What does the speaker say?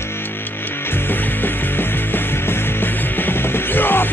(no speech)